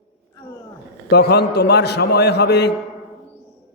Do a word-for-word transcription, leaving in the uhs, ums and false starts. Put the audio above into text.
তখন তোমার সময় হবে।